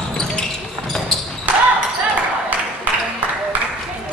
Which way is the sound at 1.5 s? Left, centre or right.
Right.